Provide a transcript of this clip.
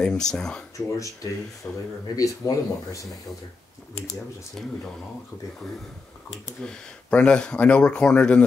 Names now. George, Dave, for labor. Maybe it's more than one person that killed her. We don't know. It could be a group of them. Brenda, I know we're cornered in the